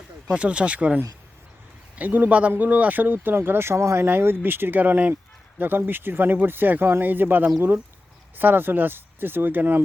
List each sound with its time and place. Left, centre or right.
0.3 s speech: centre; by 4.0 s right
4.0 s speech: right